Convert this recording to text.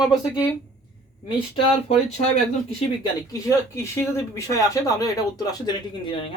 বলছে কি, মিস্টার ফরিদ সাহেব একজন কৃষি বিজ্ঞানী। কৃষি যদি বিষয় আসে তাহলে এটা উত্তর আসে জেনেটিক ইঞ্জিনিয়ারিং।